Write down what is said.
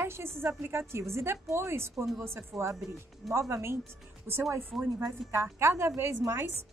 Feche esses aplicativos e depois, quando você for abrir novamente, o seu iPhone vai ficar cada vez mais